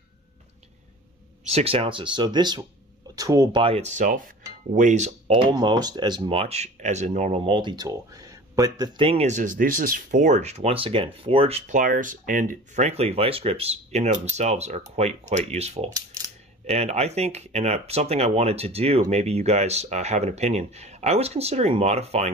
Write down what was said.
6 ounces. So this tool by itself weighs almost as much as a normal multi-tool. But the thing is this is forged, once again, forged pliers, and frankly, vice grips in and of themselves are quite, quite useful. And I think, and something I wanted to do, maybe you guys have an opinion, I was considering modifying